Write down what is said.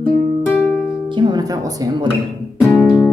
Keyin mana bunaqa olsa ham bo'ladi.